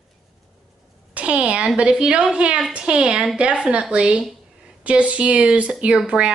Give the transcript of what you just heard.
tan, but if you don't have tan, definitely just use your brown.